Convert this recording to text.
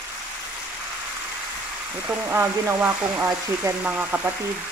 Itong ginawa kong chicken, mga kapatid.